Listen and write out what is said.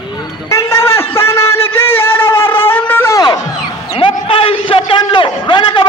రెండవ స్థానానికి 7వ రౌండ్లో 30 సెకండ్లు వెనక.